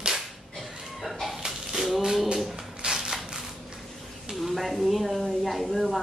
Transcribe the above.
นี่แบบนี้เลยใหญ่เวอร์วัง